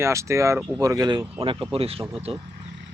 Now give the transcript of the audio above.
আসতে আর উপরে গেলেও অনেকটা পরিশ্রম হতো।